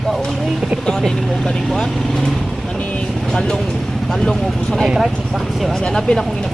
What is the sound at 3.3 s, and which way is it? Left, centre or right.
Speech, centre.